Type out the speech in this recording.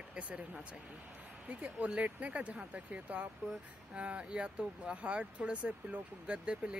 ऐसे रहना चाहिए, ठीक है। और लेटने का जहाँ तक है तो आप या तो हार्ड थोड़े से पिलो गद्दे पे।